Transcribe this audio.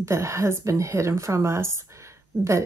that has been hidden from us, that